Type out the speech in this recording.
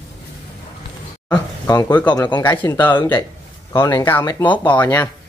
Còn cuối cùng là con cái Sinter đúng không chị. Con này cao 1m1 bò nha.